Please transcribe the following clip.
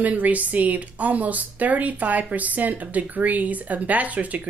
Women received almost 35% of degrees, of bachelor's degrees.